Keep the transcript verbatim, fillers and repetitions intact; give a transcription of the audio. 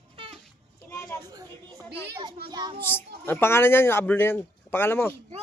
Tsinelas, Ang pangalan niyan, yung ablo na yan. Ang pangalan mo?